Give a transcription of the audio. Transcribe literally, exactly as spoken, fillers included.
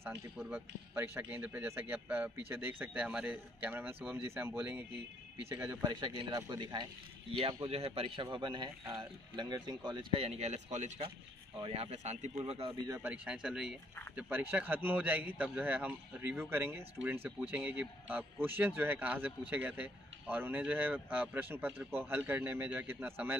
शांतिपूर्वक परीक्षा केंद्र पे, जैसा कि आप पीछे देख सकते हैं, हमारे कैमरामैन शुभम जी से हम बोलेंगे कि पीछे का जो परीक्षा केंद्र आपको दिखाएं। ये आपको जो है परीक्षा भवन है लंगर सिंह कॉलेज का, यानी कि L S college का। और यहाँ पे शांतिपूर्वक अभी जो है परीक्षाएं चल रही है। जब परीक्षा खत्म हो जाएगी तब जो है हम रिव्यू करेंगे, स्टूडेंट से पूछेंगे कि क्वेश्चन जो है कहाँ से पूछे गए थे और उन्हें जो है प्रश्न पत्र को हल करने में जो है कितना समय।